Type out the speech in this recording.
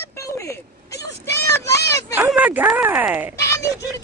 Booty. And you still laughing. Oh my God. I need you to